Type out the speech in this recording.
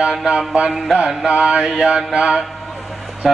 นะ มัณฑนายนะ ส